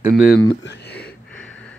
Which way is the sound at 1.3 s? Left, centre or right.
Centre.